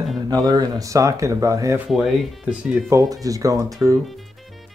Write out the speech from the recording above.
And another in a socket about halfway to see if voltage is going through.